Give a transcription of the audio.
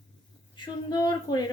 সুন্দর করে।